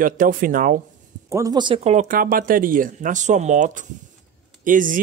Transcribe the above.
Até o final. Quando você colocar a bateria na sua moto, existe